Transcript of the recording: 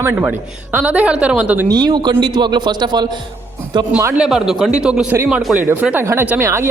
Comment ಮಾಡಿ. ನಾನು ಅದೇ ಹೇಳ್ತಾ ಇರುವಂಥದ್ದು, ನೀವು ಖಂಡಿತವಾಗ್ಲೂ first of all ತಪ್ಪು ಮಾಡಲೇಬಾರ್ದು, ಖಂಡಿತವಾಗ್ಲೂ ಸರಿ ಮಾಡ್ಕೊಳ್ಳಿ. ಡೆಫಿನೆಟಾಗಿ ಹಣ ಜಮೆ ಆಗಿ.